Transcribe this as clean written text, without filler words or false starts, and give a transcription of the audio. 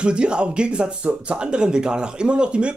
Inkludiere auch im Gegensatz zu anderen Veganern auch immer noch die Möglichkeit,